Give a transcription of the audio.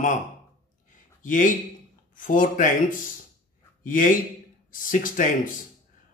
8 4 times, 8 6 times.